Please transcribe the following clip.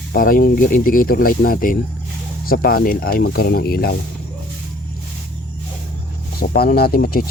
Para yung gear indicator light natin sa panel ay magkaroon ng ilaw. So paano natin ma-check?